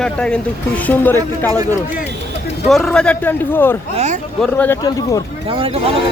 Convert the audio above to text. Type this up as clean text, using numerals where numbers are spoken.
একটা কিন্তু খুব সুন্দর একটি কালো গরু। গরুর বাজার 24, গরুর বাজার 24।